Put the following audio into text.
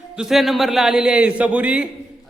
दुसऱ्या नंबरला आलेली आहे सबुरी.